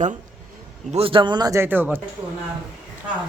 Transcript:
বুঝতামও না, যাইতেও পারতাম।